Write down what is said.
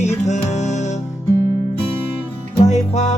เธอ ไว้ความ